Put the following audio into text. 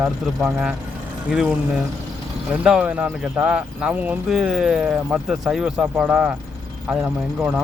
அறுத்துருப்பாங்க. இது ஒன்று. ரெண்டாவது என்னான்னு கேட்டால், நம்ம வந்து மற்ற சைவ சாப்பாடாக அது நம்ம எங்கே வேணாலும்.